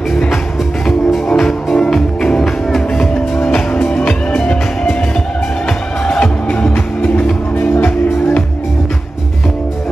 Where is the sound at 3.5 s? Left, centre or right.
Centre.